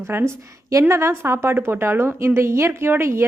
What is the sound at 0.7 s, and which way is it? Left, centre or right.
A woman's voice, right.